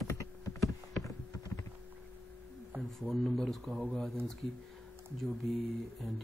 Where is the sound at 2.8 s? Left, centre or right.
Centre.